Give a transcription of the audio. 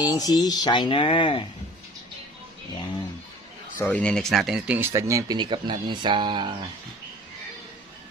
Si Shiner. Ayan. So, ininext natin. Ito yung stud niya, yung pinick up natin sa